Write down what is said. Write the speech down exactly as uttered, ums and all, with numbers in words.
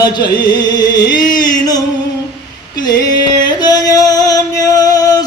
చైనం క్లేదయామ్యా.